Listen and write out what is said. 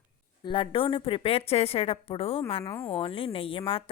లడ్డూని ప్రిపేర్ చేసేటప్పుడు మనం ఓన్లీ నెయ్యి మాత్రమే.